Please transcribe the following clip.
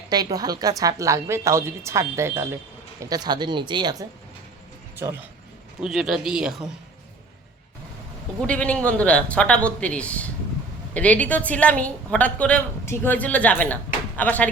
একটা একটু হালকা ছাট লাগবে, তাও যদি ছাড় দেয় তাহলে। এটা ছাদের নিচেই আছে। চলো পুজোটা দিই এখন। গুড ইভিনিং বন্ধুরা, 6:32। রেডি তো ছিলামই, হঠাৎ করে ঠিক হয়েছিল যাবে না, আবার শাড়ি।